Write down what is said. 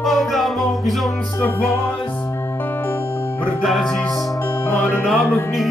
Of dat maken soms toch was. Maar dat is mijn naam nog niet.